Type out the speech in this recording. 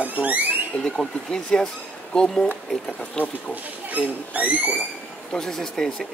Tanto el de contingencias como el catastrófico en agrícola. Entonces,